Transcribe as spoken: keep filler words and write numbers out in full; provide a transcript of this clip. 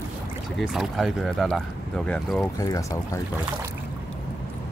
自己守規矩就得啦。呢度嘅人都 OK 嘅，守規矩。